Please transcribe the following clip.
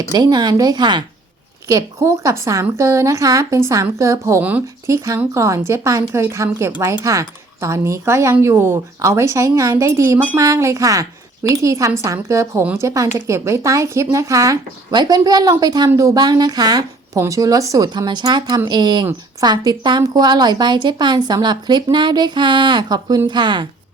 ได้นานด้วยค่ะ เก็บคู่กับสามเกลอนะคะ เป็นสามเกลอผงที่ครั้งก่อนเจ๊ปานเคยทำเก็บไว้ค่ะ ตอนนี้ก็ยังอยู่เอาไว้ใช้งานได้ดีมากๆเลยค่ะ วิธีทำสามเกลอผงเจ๊ปานจะเก็บไว้ใต้คลิปนะคะ ไว้เพื่อนๆลองไปทำดูบ้างนะคะ ผงชูรสสูตรธรรมชาติทำเอง ฝากติดตามครัวอร่อยบายเจ๊ปานสำหรับคลิปหน้าด้วยค่ะ ขอบคุณค่ะ